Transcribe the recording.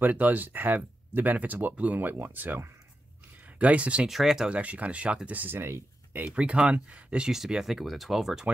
But it does have the benefits of what blue and white want. So, Geist of St. Traft, I was actually kind of shocked that this is in a precon. This used to be, I think it was a 12 or a 20.